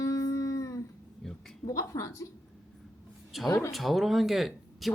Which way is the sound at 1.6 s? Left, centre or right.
Left.